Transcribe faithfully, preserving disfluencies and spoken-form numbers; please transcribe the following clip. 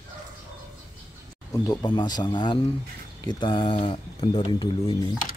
Untuk pemasangan kita kendorin dulu ini.